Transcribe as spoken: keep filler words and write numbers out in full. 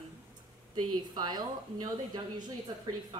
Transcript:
The file, no, they don't. Usually it's a pretty fine.